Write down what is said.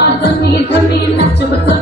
ধনি ধনি নাচব।